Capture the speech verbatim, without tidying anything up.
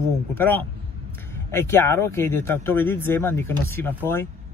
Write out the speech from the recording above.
Ovunque. Però è chiaro che i detrattori di Zeman dicono sì, ma poi?